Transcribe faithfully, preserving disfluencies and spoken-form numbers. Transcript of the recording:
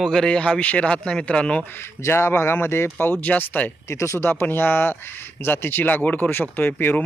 वगैरे हा विषय राहत नाही मित्रांनो. ज्या भागामध्ये पाऊस जास्त आहे तिथंसुद्धा आपण ह्या जातीची लागवड करू शकतोय. पेरू.